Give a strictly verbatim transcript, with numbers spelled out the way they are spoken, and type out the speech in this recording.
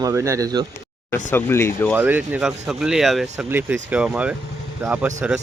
બન્યા રહેજો. સગલી જો આવી રીતની કાંઈક સગલી આવે, સગલી ફિશ કહેવામાં આવે. તો આ પણ સરસ.